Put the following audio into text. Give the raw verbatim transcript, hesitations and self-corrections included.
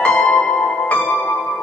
(no speech)